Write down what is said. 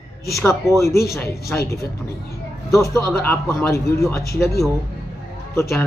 जिसका कोई भी साइड इफेक्ट नहीं है। दोस्तों, अगर आपको हमारी वीडियो अच्छी लगी हो तो चैनल।